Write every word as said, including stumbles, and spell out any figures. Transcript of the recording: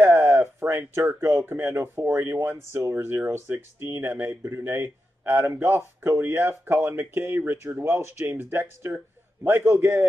F, Frank Turco, Commando four eighty-one, Silver zero sixteen, M A Brunet, Adam Goff, Cody F, Colin McKay, Richard Welsh, James Dexter, Michael Gay.